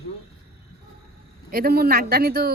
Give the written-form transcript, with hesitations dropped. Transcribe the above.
এইটো মোৰ নাকদানীটো।